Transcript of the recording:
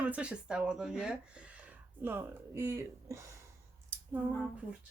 Co się stało, no nie? No i no, kurczę.